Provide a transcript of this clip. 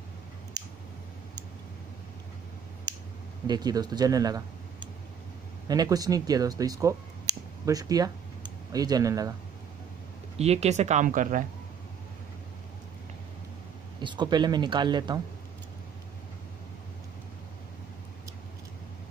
देखिए दोस्तों जलने लगा। मैंने कुछ नहीं किया दोस्तों, इसको पुश किया और ये जलने लगा। ये कैसे काम कर रहा है, इसको पहले मैं निकाल लेता हूँ।